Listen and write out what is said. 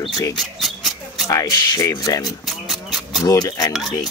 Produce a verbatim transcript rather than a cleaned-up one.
Pig. I shave them good and big.